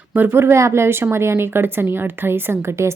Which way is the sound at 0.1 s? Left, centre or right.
Right.